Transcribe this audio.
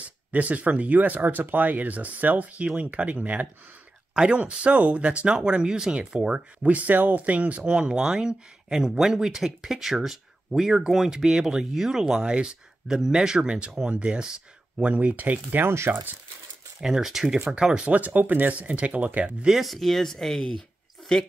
This is from the U.S. Art Supply. It is a self-healing cutting mat. I don't sew. That's not what I'm using it for. We sell things online, and when we take pictures, we are going to be able to utilize the measurements on this when we take down shots. And there's two different colors. So let's open this and take a look at it. This is a thick